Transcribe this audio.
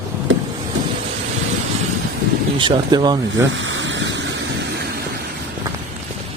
İnşaat devam ediyor.